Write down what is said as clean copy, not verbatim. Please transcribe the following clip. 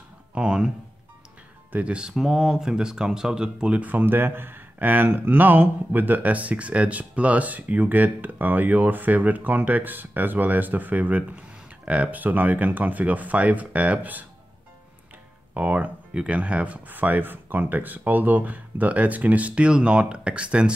On, there's a small thing that comes out, just pull it from there. And now with the S6 Edge Plus, you get your favorite contacts as well as the favorite apps. So now you can configure 5 apps, or you can have 5 contacts, although the Edge screen is still not extensive.